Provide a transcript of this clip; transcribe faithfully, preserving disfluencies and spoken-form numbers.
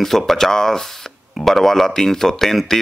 सौ पचास, बरवाला तीन सौ तैंतीस।